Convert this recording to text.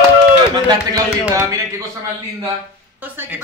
Te mandaste, Claudita, miren qué cosa más linda.